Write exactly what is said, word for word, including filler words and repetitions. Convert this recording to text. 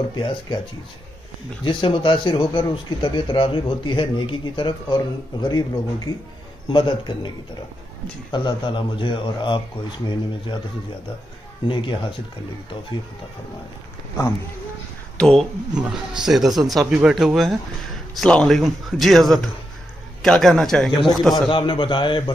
और प्यास क्या चीज़ है, जिससे मुतासिर होकर उसकी तबीयत राग़िब होती है नेकी की तरफ और गरीब लोगों की मदद करने की तरफ। अल्लाह ताला मुझे और आपको इस महीने में ज़्यादा से ज़्यादा नेकी हासिल करने की तौफीक अता फरमाए। आमीन। तो सैयद हसन साहब भी बैठे हुए हैं। अस्सलाम वालेकुम जी हज़रत, क्या कहना चाहेंगे? मुख्तसर। साहब ने बताया।